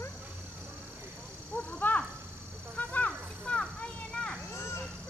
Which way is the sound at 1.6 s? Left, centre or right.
Centre.